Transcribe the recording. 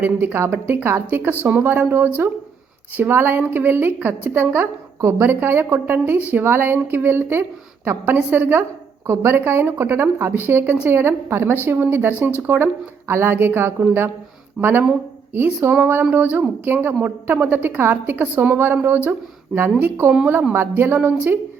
కాబట్టి కార్తీక సోమవారం రోజు శివాలయానికి వెళ్ళి ఖచ్చితంగా కొబ్బరికాయ కొట్టండి. శివాలయానికి వెళితే తప్పనిసరిగా కొబ్బరికాయను కొట్టడం, అభిషేకం చేయడం, పరమశివుణ్ణి దర్శించుకోవడం. అలాగే కాకుండా మనము ఈ సోమవారం రోజు ముఖ్యంగా మొట్టమొదటి కార్తీక సోమవారం రోజు నంది కొమ్ముల మధ్యలో నుంచి